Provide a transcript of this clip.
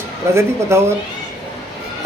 प्रगतीपथावर.